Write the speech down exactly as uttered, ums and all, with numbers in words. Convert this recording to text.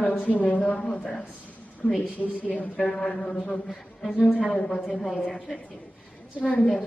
荣幸能够获得物理系系刘尊荣补助，全程参与国际会议奖学金。这份奖。